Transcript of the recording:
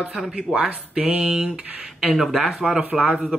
Telling people I stink, and that's why the flies is